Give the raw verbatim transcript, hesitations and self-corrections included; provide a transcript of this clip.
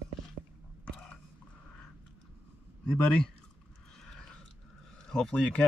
Hey, buddy. Hopefully you can.